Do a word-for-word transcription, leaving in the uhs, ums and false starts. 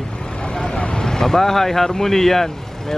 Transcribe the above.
Pabahay, Harmony yan.